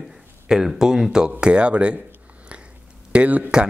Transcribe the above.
El punto que abre el canal.